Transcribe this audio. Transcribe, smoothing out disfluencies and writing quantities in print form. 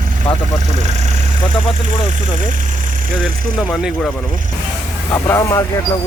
పాత పత్తులు, కొత్త పత్తులు కూడా వస్తున్నవి. ఇక తెలుసుకుందాం అన్నీ కూడా మనము. అబ్రాహం మార్కెట్లో.